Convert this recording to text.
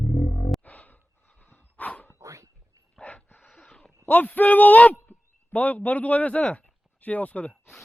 Aferin oğlum. Barutu koy versene. Şey Oscar'ı.